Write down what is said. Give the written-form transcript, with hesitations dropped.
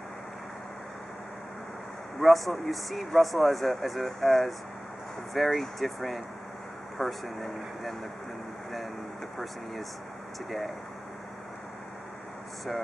Russell, you see Russell as a very different person than the person he is today. So.